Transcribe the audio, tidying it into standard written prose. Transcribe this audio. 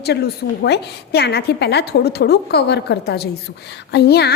લૂસવું હોય તે આનાથી પહેલાં થોડું થોડું કવર કરતા જઈશું અહીંયા.